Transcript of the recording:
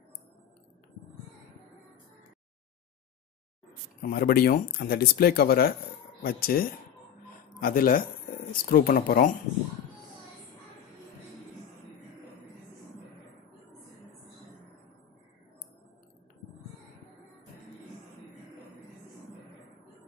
மறுபடியும் அந்த டிஸ்பிளே கவரை வச்சு அதில் ஸ்க்ரூ பண்ண போகிறோம்.